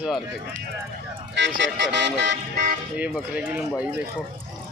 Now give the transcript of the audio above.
हज़ार रुपये का। ये चेक कर रहे हैं भाई, ये बकरे की लंबाई देखो।